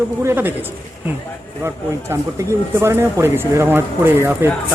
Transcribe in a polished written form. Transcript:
পুকুরে এটা দেখেছি। এবার ওই চান করতে গিয়ে উঠতে পারেনি, পড়ে গেছিল, এরকম পড়ে।